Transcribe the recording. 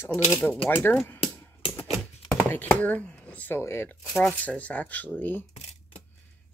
A little bit wider, like here, so it crosses actually.